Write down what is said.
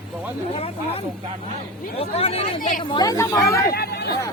โอ้ก้อนนี่ยายสมอน